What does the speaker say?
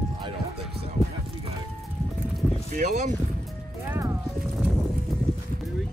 I don't think so. You feel him? Yeah.